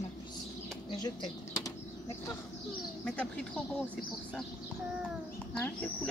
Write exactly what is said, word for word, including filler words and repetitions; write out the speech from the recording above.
Ma puce. Mais je t'aide. D'accord? Mais t'as pris trop gros, c'est pour ça. Hein? Quelle couleur?